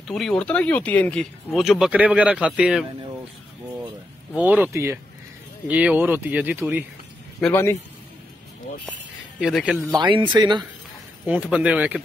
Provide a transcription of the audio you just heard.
तूरी और तरह की होती है इनकी, वो जो बकरे वगैरह खाते हैं वो और होती है, ये और होती है जी तूरी। मेहरबानी। ये देखे लाइन से ही ना ऊँट बंधे हुए हैं।